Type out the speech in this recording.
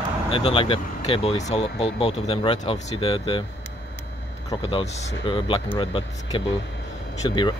I don't like the cable, it's all both of them red. Obviously the crocodiles black and red, but cable should be